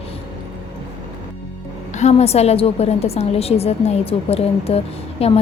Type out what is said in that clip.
हा मसाला जोपर्यंत चांगला शिजत नाही तोपर्यंत या.